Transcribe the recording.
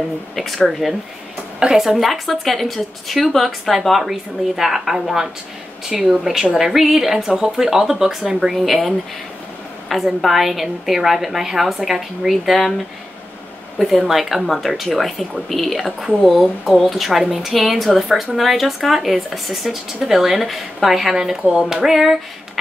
Excursion. Okay, so next let's get into two books that I bought recently that I want to make sure that I read, and so hopefully all the books that I'm bringing in, as in buying and they arrive at my house, like I can read them within like a month or two, I think would be a cool goal to try to maintain. So the first one that I just got is Assistant to the Villain by Hannah Nicole Marrere.